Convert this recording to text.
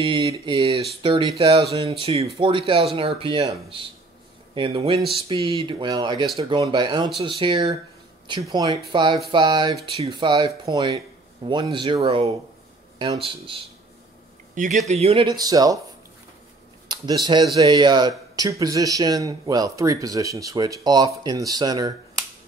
Speed is 30,000 to 40,000 RPMs. And the wind speed, well, I guess they're going by ounces here, 2.55 to 5.10 ounces. You get the unit itself. This has a two position, well, three position switch off in the center.